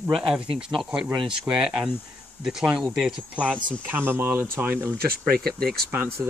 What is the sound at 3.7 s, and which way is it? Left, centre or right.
Speech, right.